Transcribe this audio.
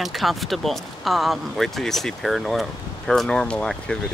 Uncomfortable. Wait till you see Paranormal Activity.